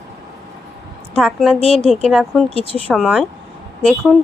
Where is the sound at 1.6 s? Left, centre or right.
Left.